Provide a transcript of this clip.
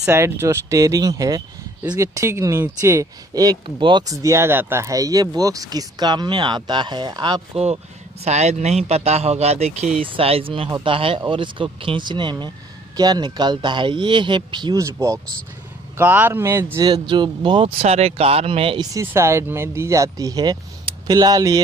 Side जो steering है इसके ठीक नीचे एक बॉक्स दिया जाता है। ये बॉक्स किस काम में आता है आपको शायद नहीं पता होगा। देखिए इस साइज में होता है और इसको खींचने में क्या निकलता है। ये है fuse box. Car में जो बहुत सारे कार में इसी साइड में दी जाती है। फिलहाल ये।